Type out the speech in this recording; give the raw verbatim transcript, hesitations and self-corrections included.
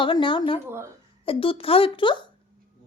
বাবা, নাও নাও, দুধ খাও একটু।